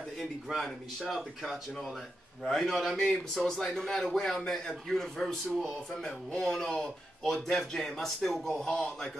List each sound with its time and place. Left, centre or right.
0.2 s a man's voice: centre